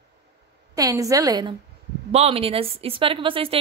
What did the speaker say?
Tênis Helena. Bom, meninas, espero que vocês tenham